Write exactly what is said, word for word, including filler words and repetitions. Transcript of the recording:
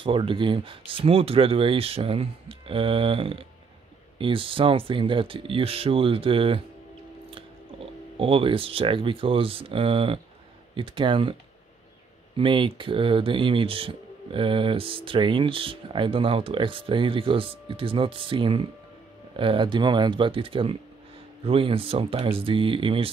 For the game. Smooth graduation uh, is something that you should uh, always check, because uh, it can make uh, the image uh, strange. I don't know how to explain it because it is not seen uh, at the moment, but it can ruin sometimes the image.